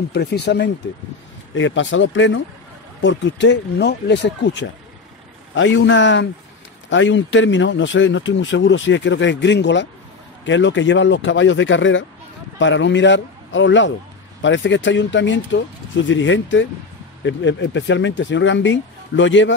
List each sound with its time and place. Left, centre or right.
0.1 s a man's voice: left